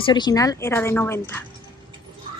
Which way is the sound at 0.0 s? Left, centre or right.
Centre.